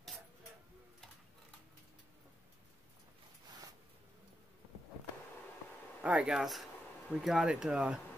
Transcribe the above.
Alright guys, we got it.